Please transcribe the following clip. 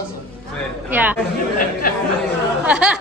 Yeah.